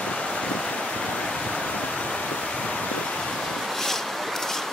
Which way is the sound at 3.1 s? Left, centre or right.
Centre.